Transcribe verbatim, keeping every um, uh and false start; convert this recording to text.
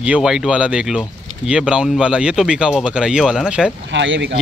ये वाइट वाला देख लो, ये ब्राउन वाला, ये तो बिका हुआ बकरा, ये वाला ना शायद। हाँ ये बिका।